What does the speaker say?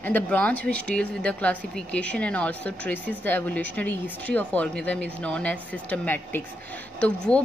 And the branch which deals with the classification and also traces the evolutionary history of organism is known as systematics. तो वो।